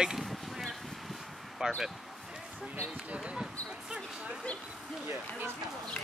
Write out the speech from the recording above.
Fire pit. Yeah.